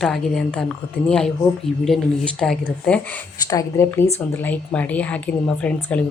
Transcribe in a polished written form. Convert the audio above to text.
ಆಗಿದೆ ಅಂತ ಅನ್ಕೋತೀನಿ. I hope ಈ ವಿಡಿಯೋ ನಿಮಗೆ ಇಷ್ಟ ಆಗಿರುತ್ತೆ. ಇಷ್ಟ ಆಗಿದ್ದರೆ ಪ್ಲೀಸ್ ಒಂದು ಲೈಕ್ ಮಾಡಿ, ಹಾಗೆ ನಿಮ್ಮ ಫ್ರೆಂಡ್ಸ್ಗಳಿಗೂ.